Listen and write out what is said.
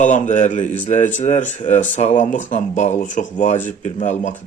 Salam dəyərli izləyicilər, sağlamlıqla bağlı çox vacib bir məlumatı.